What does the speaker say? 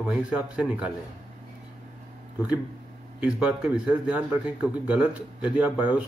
वहीं से आप इसे निकालें, क्योंकि इस बात का विशेष ध्यान रखें, क्योंकि गलत यदि आप बायोस।